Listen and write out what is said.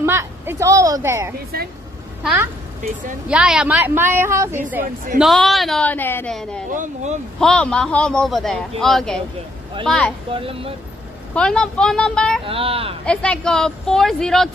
It's all there. Station? Huh? Station? Yeah, my house is there. This One, No. Home, home. Home over there. Okay. Bye. Call number? Phone number? Ah. It's like 402.